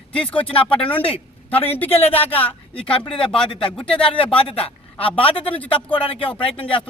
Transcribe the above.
తీసుకొచ్చినప్పటి నుండి తను ఇంటికి వెళ్ళేదాకా ఈ కంపెనీదే బాధ్యత, గుత్తేదారిదే బాధ్యత. ఆ బాధ్యత నుంచి తప్పుకోవడానికి ఒక ప్రయత్నం చేస్తున్నారు.